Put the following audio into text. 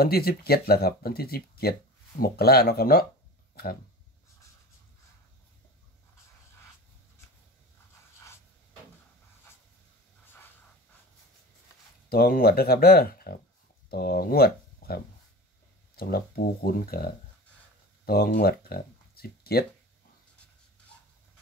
วันที่ 17 แหละครับ วันที่ 17 มกราเนาะครับเนาะ ครับ ต่องวดนะครับเด้อ ครับ ต่องวดครับ สำหรับปู่ขุนก็ต่องวดก็ 17